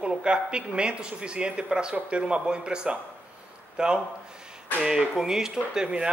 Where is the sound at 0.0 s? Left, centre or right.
Centre.